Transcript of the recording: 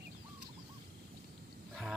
หา